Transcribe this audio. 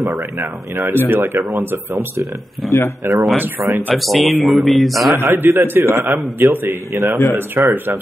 Right now. You know, I just feel like everyone's a film student. Yeah. And everyone's trying to I've seen movies. I do that too. I'm guilty, you know, as charged. I'm